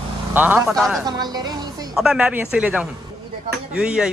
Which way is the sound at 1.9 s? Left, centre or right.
Centre.